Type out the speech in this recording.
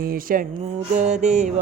Shanmuga Deva.